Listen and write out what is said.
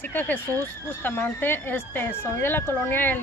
Jesús Bustamante, soy de la colonia El